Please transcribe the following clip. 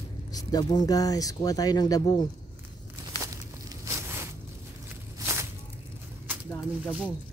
Dabong guys, kuha tayo ng dabong. Daming dabong.